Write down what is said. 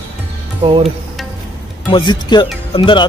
और मस्जिद के अंदर।